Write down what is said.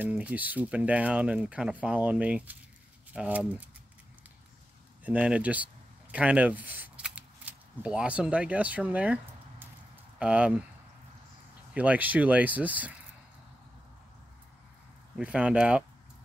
And he's swooping down and kind of following me. And then it just kind of blossomed, I guess, from there. He likes shoelaces, we found out.